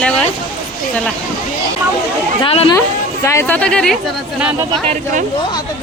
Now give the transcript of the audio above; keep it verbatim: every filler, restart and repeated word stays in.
चला, झालं ना, जायचं आता घरी. नांदाचा कार्यक्रम.